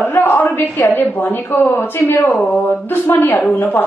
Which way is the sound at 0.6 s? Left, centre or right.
Left.